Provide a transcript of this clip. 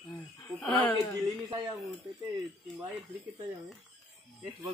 Perahu kecil ini saja, Bu Tete, timba air sedikit saja, ya.